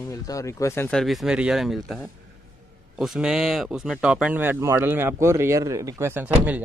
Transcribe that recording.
मिलता है। और रिक्वेस्ट सेंसर भी इसमें रियर में मिलता है। उसमें टॉप एंड में मॉडल में आपको rear request sensor मिल जाता है।